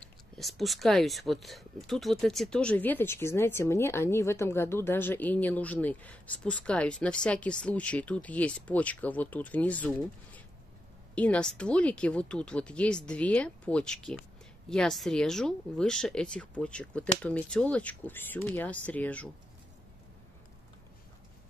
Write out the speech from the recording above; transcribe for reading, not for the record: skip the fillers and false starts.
Спускаюсь вот тут вот эти тоже веточки, знаете, мне они в этом году даже и не нужны. Спускаюсь на всякий случай, тут есть почка вот тут внизу. И на стволике вот тут вот есть две почки. Я срежу выше этих почек. Вот эту метелочку всю я срежу.